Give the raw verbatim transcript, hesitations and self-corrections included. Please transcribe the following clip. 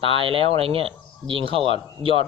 ตายแล้วอะไรเงี้ยยิงเข้ากับยอด